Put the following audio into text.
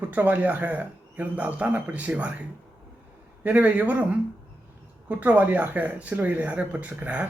குற்றவாளியாக இருந்தால்தான் அப்படி செய்வார்கள். எனவே இவரும் குற்றவாளியாக சிலுவையில் அறையப்பட்டிருக்கிறார்.